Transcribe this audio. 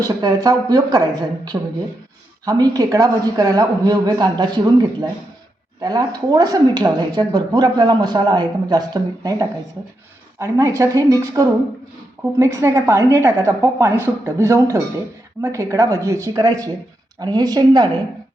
शकता, याचा उपयोग करायचा आहे मुख्य म्हणजे. हा मी खेकडा भजी करायला उभे उभे कांदा चिरून घेतला आहे, त्याला थोडंसं मीठ लावलं. ह्याच्यात भरपूर आपल्याला मसाला आहे, तर मग जास्त मीठ नाही टाकायचं. आणि मग ह्याच्यात हे मिक्स करून, खूप मिक्स नाही का, पाणी नाही टाकायचं, आपोआप पाणी सुटतं, भिजवून ठेवते. मग खेकडा भजी याची करायची आहे. आणि हे शेंगदाणे.